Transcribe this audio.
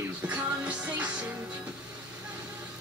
Conversation.